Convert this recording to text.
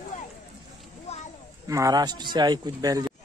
महाराष्ट्र से आई कुछ बैल।